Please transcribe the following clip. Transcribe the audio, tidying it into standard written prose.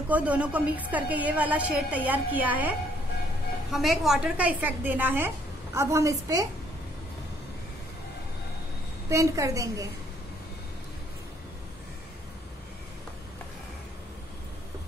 को दोनों को मिक्स करके ये वाला शेड तैयार किया है। हमें एक वाटर का इफेक्ट देना है। अब हम इस पे पेंट कर देंगे।